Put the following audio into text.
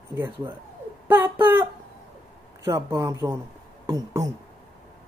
And guess what? Pop, pop. Drop bombs on them. Boom, boom.